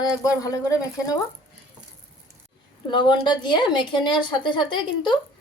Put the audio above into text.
একবার ভালো করে মেখে নেব। লবণটা দিয়ে মেখে নেওয়ার সাথে সাথে কিন্তু